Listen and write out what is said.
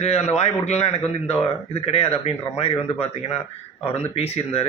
அந்த வாய்ப்பு கொடுக்கலன்னா எனக்கு வந்து இந்த இது கிடையாது அப்படின்ற மாதிரி வந்து பார்த்தீங்கன்னா அவர் வந்து பேசியிருந்தார்.